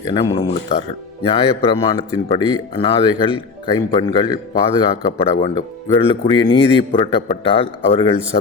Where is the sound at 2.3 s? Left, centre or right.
Left.